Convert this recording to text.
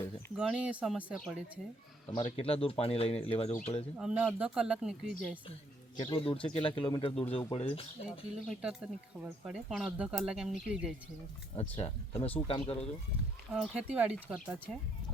ઘણી સમસ્યા પડે છે. તમારે કેટલા દૂર પાણી લઈને લેવા જવું પડે છે? અમને અડધો કલાક નીકળી જાય છે. કેટલું દૂર છે? કેટલા કિલોમીટર દૂર જવું પડે છે? એ કિલોમીટર તો નહીં ખબર પડે, પણ અડધો કલાક એમ નીકળી જાય છે. અચ્છા, તમે શું કામ કરો છો? ખેતીવાડી જ કરતા છે.